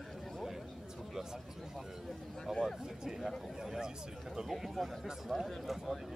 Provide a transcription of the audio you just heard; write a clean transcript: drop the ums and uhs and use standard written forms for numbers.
Nee, zu Plastik. Aber sind sie herkommen. Dann siehst du die Katalognummer, kriegst du das war die.